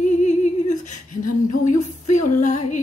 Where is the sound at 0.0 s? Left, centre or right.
Left.